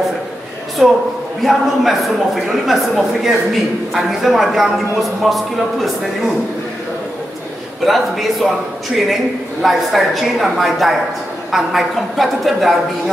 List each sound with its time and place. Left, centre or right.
0.8 s a man's voice: centre
7.8 s a man's voice: centre
9.6 s a man's voice: centre